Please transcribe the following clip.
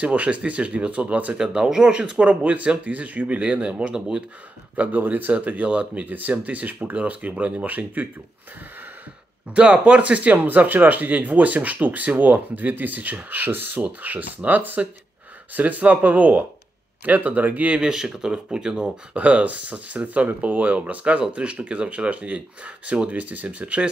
Всего 6921. Уже очень скоро будет 7000 юбилейная. Можно будет, как говорится, это дело отметить. 7000 путлеровских бронемашин тютю. Да, по арт-системам за вчерашний день 8 штук, всего 2616. Средства ПВО. Это дорогие вещи, которых Путину с средствами ПВО я вам рассказывал. 3 штуки за вчерашний день, всего 276.